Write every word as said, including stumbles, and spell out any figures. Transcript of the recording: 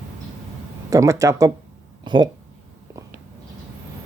ก็มาจับกับหก